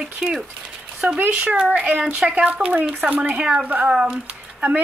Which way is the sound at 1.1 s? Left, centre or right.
Right.